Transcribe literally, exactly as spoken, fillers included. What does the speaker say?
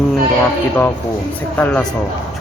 있는 것 같기도 하고 색달라서.